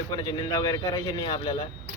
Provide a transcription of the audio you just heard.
कोणाची निंदा वगैरे करायची नाही आपल्याला.